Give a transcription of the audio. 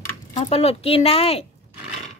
เอาปลาหลดกินได้